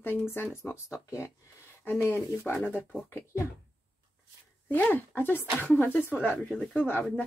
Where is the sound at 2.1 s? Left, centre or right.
Left.